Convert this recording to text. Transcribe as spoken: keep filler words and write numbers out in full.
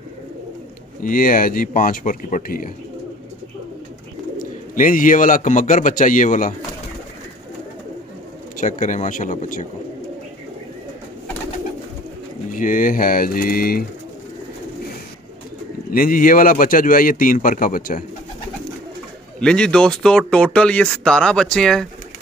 ये है जी पांच पर की पट्टी है। लेकिन ये वाला कमगर बच्चा, ये वाला चेक करें माशाल्लाह बच्चे को। ये है जी, लेकिन जी ये वाला बच्चा जो है ये तीन पर का बच्चा है। लेकिन जी दोस्तों टोटल ये सतारह बच्चे हैं।